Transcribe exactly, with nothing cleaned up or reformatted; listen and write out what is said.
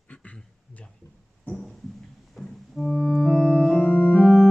Llave.